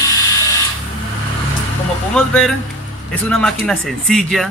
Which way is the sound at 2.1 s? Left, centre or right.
Centre.